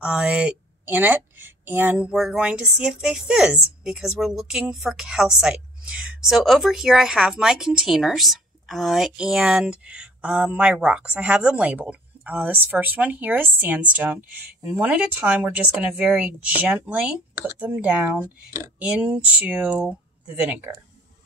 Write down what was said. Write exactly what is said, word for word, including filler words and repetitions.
uh, in it, and we're going to see if they fizz because we're looking for calcite. So over here I have my containers uh, and uh, my rocks. I have them labeled. Uh, this first one here is sandstone, and one at a time we're just gonna very gently put them down into the vinegar.